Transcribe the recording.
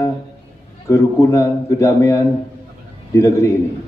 Kerukunan, kedamaian di negeri ini.